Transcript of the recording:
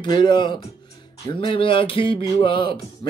It up, 'cause maybe I'll keep you up.